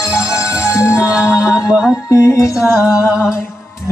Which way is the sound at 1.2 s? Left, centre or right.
Left.